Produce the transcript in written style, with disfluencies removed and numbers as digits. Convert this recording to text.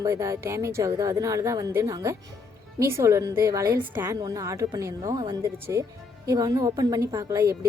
இதாக டேமேஜ் ஆகுது. அதனால தான் வந்து நாங்கள் மீஷோலேருந்து வளையல் ஸ்டாண்ட் ஒன்று ஆர்டர் பண்ணியிருந்தோம், வந்துருச்சு. இப்போ வந்து ஓப்பன் பண்ணி பார்க்கலாம் எப்படி.